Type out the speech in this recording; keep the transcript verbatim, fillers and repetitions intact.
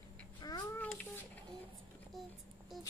I like to eat, eat, eat.